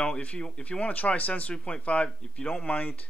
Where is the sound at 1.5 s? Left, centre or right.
Left.